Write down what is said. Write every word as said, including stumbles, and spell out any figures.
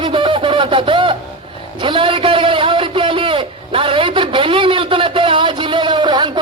ಗೌರವ ಕೊಡುವಂತದ್ದು. ಜಿಲ್ಲಾಧಿಕಾರಿಗಳು ಯಾವ ರೀತಿಯಲ್ಲಿ ನಾ ರೈತರ ಬೆನ್ನಿಗೆ ನಿಲ್ತಾನಂತೆ ಆ ಜಿಲ್ಲೆಗೆ ಅವರು ಹೆಂಗ್.